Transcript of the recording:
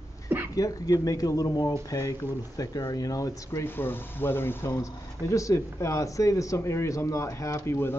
If you could make it a little more opaque, a little thicker, you know, it's great for weathering tones. And just if, say there's some areas I'm not happy with,